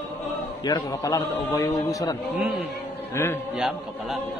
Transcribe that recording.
Iya, kapala to Bayu Busoran. Ya, kapala.